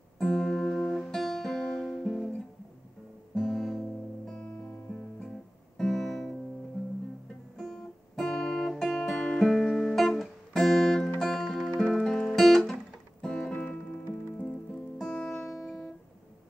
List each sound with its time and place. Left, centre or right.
0.2 s music: centre
4.4 s music: centre
4.9 s guitar: centre
7.5 s guitar: centre
7.8 s guitar: centre
9.1 s music: left
9.4 s guitar: centre
13.2 s music: centre